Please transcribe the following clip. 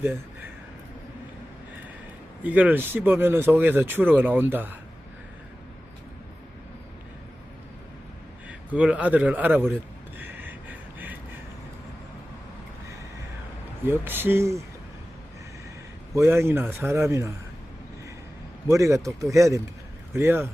이거를 씹으면 속에서 추로가 나온다. 그걸 아들을 알아버렸. 역시 고양이나 사람이나 머리가 똑똑해야 됩니다. 그래야.